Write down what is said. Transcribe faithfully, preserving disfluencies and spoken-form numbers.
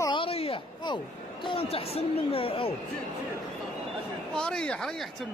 ريح أو كان انت أحسن من أو ريح ريح تما.